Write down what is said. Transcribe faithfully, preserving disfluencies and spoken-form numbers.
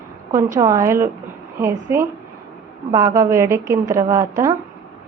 కొంచెం ఆయిల్ వేసి బాగా వేడెక్కిన తర్వాత.